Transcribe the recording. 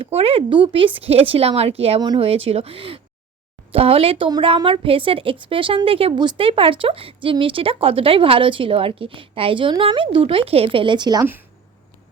করে দু পিস খেয়েছিলাম আর কি, এমন হয়েছিল। তাহলে তোমরা আমার ফেসের এক্সপ্রেশন দেখে বুঝতেই পারছো যে মিষ্টিটা কতটাই ভালো ছিল আর কি, তাই জন্য আমি দুটোই খেয়ে ফেলেছিলাম।